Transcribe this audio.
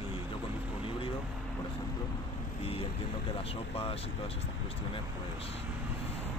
Y yo conduzco un híbrido, por ejemplo, y entiendo que las OPAs y todas estas cuestiones, pues.